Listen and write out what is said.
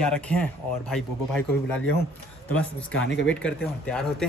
रखे हैं और भाई बोबो भाई को भी बुला लिया हूँ। तो बस उसके आने का वेट करते हैं और तैयार होते हैं।